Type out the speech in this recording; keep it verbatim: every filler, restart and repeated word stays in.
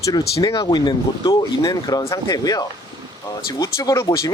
입주를 진행하고 있는 곳도 있는 그런 상태고요. 어, 지금 우측으로 보시면.